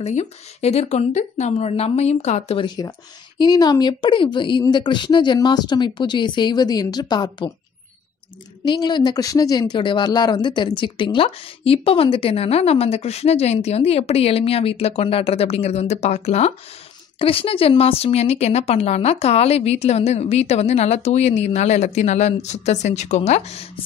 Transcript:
எதிர்கொண்டு நம்மையும் காத்து வருகிறார். இனி நாம் எப்படி இந்த கிருஷ்ண ஜென்மாஷ்டமி பூஜையை செய்வது என்று பார்ப்போம். நீங்களும் இந்த கிருஷ்ண ஜெயந்தியோடைய வரலாறு வந்து தெரிஞ்சுக்கிட்டீங்களா? இப்போ வந்துட்டு என்னென்னா, நம்ம அந்த கிருஷ்ண ஜெயந்தி வந்து எப்படி எளிமையாக வீட்டில் கொண்டாடுறது அப்படிங்கிறது வந்து பார்க்கலாம். கிருஷ்ண ஜென்மாஷ்டமி அன்னைக்கு என்ன பண்ணலான்னா, காலை வீட்டில் வந்து வீட்டை வந்து நல்லா தூய நீர்னால எல்லாத்தையும் நல்லா சுத்தம் செஞ்சுக்கோங்க.